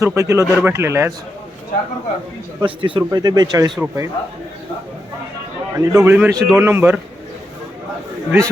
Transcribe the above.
रुपये किलो दर भेटलेला आहे आज, 35 रुपये ते 42 रुपये. आणि ढोबळी मिरची 2 नंबर 20.